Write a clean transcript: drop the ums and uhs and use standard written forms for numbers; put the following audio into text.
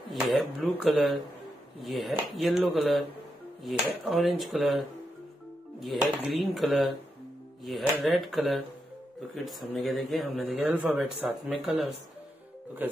ये है blue colour, ये है येलो कलर, ये है ऑरेंज कलर, ये है ग्रीन कलर, ये है रेड कलर। तो किड्स हमने क्या देखे, हमने देखे अल्फाबेट साथ में कलर्स। तो कैसे